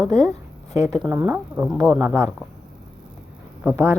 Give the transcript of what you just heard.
சேர்த்துக்கணும்னா ரொம்ப நல்லாயிருக்கும். இப்போ பாருங்கள்.